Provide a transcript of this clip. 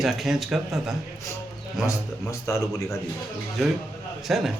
ખેંચ કરતા હતા. મસ્ત મસ્ત આલુપુરી ખાધી. જોયું છે ને?